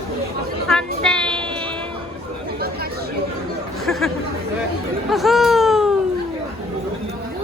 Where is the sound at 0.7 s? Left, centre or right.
Centre.